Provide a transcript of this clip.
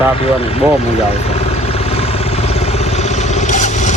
ચા પીવાની બહુ મજા આવશે.